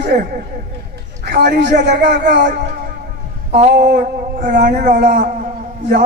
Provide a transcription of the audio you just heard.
खारी से लगाकर और रानीवाड़ा।